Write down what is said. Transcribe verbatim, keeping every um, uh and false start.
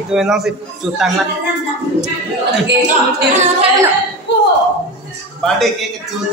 Itu nang si cutang lah. Birthday cake.